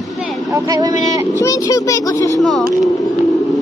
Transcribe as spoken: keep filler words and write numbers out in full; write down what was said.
Big. Okay, wait a minute. Do you mean too big or too small?